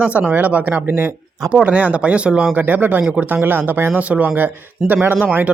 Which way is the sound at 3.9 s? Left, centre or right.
Right.